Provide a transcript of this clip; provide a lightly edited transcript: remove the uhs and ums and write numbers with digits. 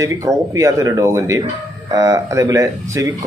ചെവി ക്രോപ്പ് ചെയ്യാത്തൊരു ഡോഗിന്റെയും അതേപോലെ ചെവി